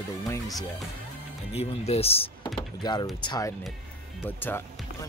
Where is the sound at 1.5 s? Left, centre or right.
Left; by 4.6 s centre.